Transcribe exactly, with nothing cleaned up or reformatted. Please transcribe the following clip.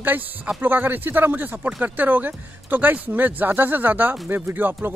Guys आप लोग अगर इसी तरह मुझे सपोर्ट करते रहोगे तो गाइस मैं ज़्यादा से ज़्यादा मैं वीडियो आप लोगों।